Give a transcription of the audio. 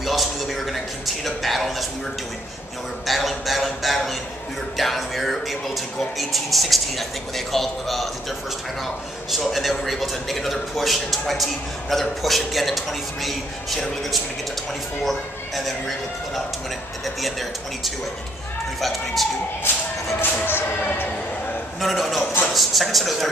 We also knew that we were going to continue to battle, and that's what we were doing. You know, we were battling, battling, battling. We were down. We were able to go up 18-16, I think, when they called I think their first time out. So, and then we were able to make another push at 20, another push again at 23. She had a really good swing to get to 24, and then we were able to pull it out to win it at the end there at 22, I think. 25-22, I think. 27-25. No. The second set or the third?